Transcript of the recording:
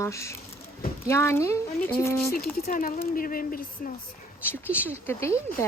Yani Anne, çift kişilik iki tane alalım, biri benim birisini alsın. Çift kişilik de değil de.